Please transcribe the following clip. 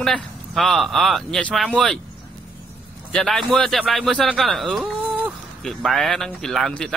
នេះហអញាក់ឆ្មាមួយ តែដៃមួយ តែដៃមួយសិនកូនអូគេបែហ្នឹងគេឡើងទៀត។